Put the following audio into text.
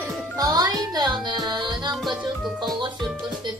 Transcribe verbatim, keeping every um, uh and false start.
可愛いんだよね。なんかちょっと顔がシュッとして。